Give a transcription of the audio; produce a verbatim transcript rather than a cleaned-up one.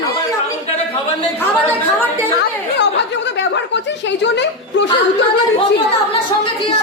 কাউন্টারে খাবার নেই। খাবার নেই, খাবার টেবিলে। আপনি অভদ্রের মতো ব্যবহার করছেন, সেই জন্য প্রশ্নের উত্তরগুলো দিচ্ছি। আপনাদের ভদ্রতা আপনার সঙ্গে যে।